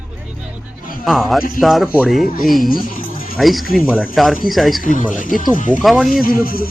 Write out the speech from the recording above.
আর তারপরে এই আইসক্রিমওয়ালা, টার্কিশ আইসক্রিমওয়ালা, এ তো বোকা বানিয়ে দিল পুরো।